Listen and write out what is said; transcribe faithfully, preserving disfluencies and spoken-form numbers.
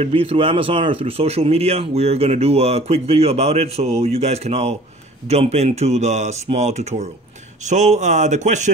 It be through Amazon or through social media. We are gonna do a quick video about it so you guys can all jump into the small tutorial. So uh, the question